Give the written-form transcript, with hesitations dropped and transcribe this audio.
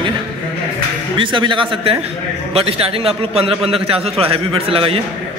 20 का भी लगा सकते हैं, बट स्टार्टिंग में आप लोग 15-15 का 400 थोड़ा हैवी वेट से लगाइए।